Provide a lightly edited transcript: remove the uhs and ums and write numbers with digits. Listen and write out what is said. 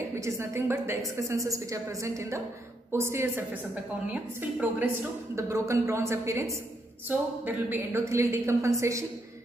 Which is nothing but the excrescences which are present in the posterior surface of the cornea. This will progress to the broken bronze appearance. So there will be endothelial decompensation.